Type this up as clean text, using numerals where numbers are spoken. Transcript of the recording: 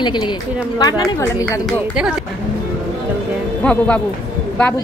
फिर हम लोग पार्टनर नहीं बोला मिल रहा तुमको, देखो। निकल गए। बाबू बाबू बाबू।